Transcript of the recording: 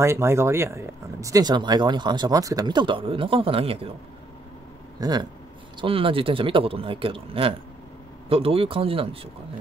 前側でやね。自転車の前側に反射板つけたの見たことある？なかなかないんやけど。ねえ。そんな自転車見たことないけどね。どういう感じなんでしょうかね。